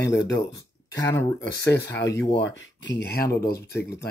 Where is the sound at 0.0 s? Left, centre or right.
Left.